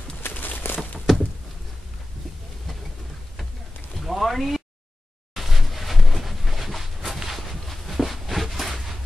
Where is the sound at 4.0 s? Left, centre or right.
Centre.